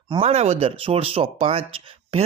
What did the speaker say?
Manavadar 1605.